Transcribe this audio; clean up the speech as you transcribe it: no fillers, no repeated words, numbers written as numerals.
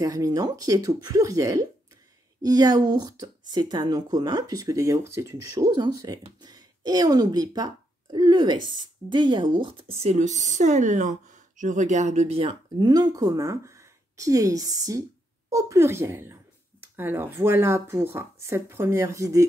Terminant qui est au pluriel. Yaourt, c'est un nom commun, puisque des yaourts, c'est une chose. Hein, et on n'oublie pas le S. Des yaourts, c'est le seul, je regarde bien, nom commun qui est ici au pluriel. Alors voilà pour cette première vidéo.